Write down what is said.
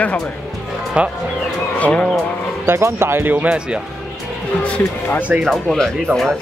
一盒嚟。嚇？哦，但係關大尿咩事啊？啊，4樓過嚟呢度咧。